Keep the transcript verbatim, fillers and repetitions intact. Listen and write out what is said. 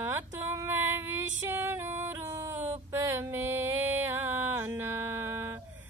तुम विष्णु रूप में आना।